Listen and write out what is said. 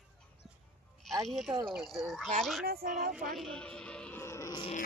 આજે તો સારી ના સડાવ પાડી.